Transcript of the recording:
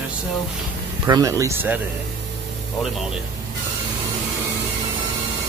Yourself permanently set in. Holy moly.